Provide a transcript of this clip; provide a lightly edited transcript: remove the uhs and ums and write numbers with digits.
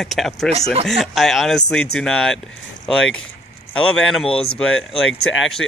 A cat person. I honestly do not like. I love animals, but like to actually